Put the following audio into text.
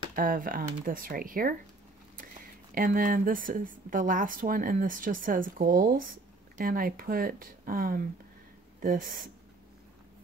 Of this right here. And then this is the last one, and this just says goals. And I put this